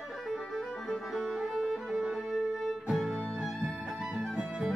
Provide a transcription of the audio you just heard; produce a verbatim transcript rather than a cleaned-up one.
(no speech)